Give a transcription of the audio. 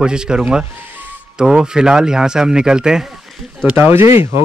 कोशिश करूँगा। तो फ़िलहाल यहाँ से हम निकलते हैं। तो ताऊ जी हो।